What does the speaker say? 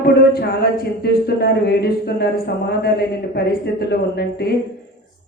అప్పుడు చాలా చింతిస్తున్నారు, వేడిస్తున్నారు, సమాధానం లేని పరిస్థితుల్లో ఉందంటే.